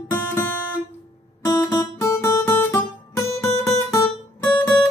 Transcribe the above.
(no speech)